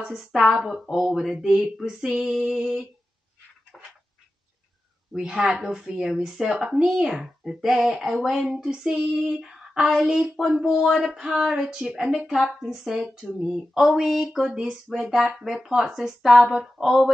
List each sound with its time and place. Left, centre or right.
0.2 s speech: centre
3.7 s a sound: centre
5.1 s speech: centre